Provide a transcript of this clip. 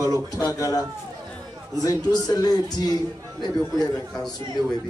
Okutwagala nze ntuuse late n'ebyokulya byankansulire webi.